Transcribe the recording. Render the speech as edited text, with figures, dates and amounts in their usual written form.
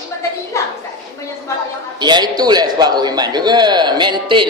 Iman tadi hilang, Ustaz. Iman yang separuh yang Ya, itulah separuh iman juga. Maintain.